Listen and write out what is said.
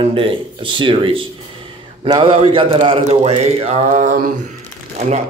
Day, a series. Now that we got that out of the way, I'm not